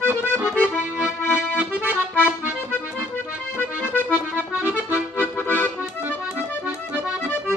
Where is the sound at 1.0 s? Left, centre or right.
Right.